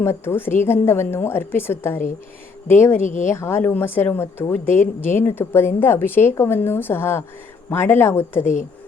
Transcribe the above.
ಮತ್ತು ಶ್ರೀಗಂಧವನ್ನು ಅರ್ಪಿಸುತ್ತಾರೆ. ದೇವರಿಗೆ ಹಾಲು, ಮೊಸರು ಮತ್ತು ಜೇನುತುಪ್ಪದಿಂದ ಅಭಿಷೇಕವನ್ನು ಸಹ ಮಾಡಲಾಗುತ್ತದೆ.